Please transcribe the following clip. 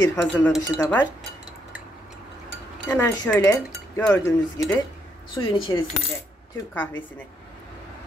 Bir hazırlanışı da var. Hemen şöyle gördüğünüz gibi suyun içerisinde Türk kahvesini.